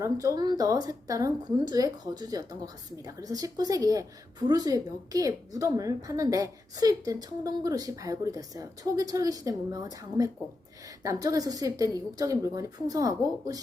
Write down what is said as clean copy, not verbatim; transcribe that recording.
좀 더 색다른 군주의 거주지였던 것 같습니다. 그래서 19세기에 부르주의 몇 개의 무덤을 팠는데 수입된 청동 그릇이 발굴이 됐어요. 초기 철기 시대 문명은 장엄했고 남쪽에서 수입된 이국적인 물건이 풍성하고.